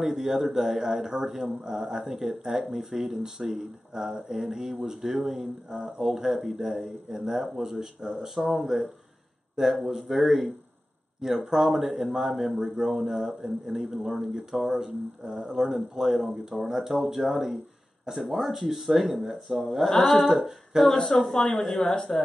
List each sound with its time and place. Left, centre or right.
0.0 s speech: centre
9.8 s speech: centre
21.7 s a woman's voice: centre